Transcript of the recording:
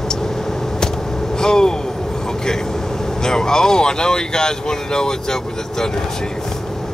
Oh, okay. Now, oh, I know you guys want to know what's up with the Thunderchief.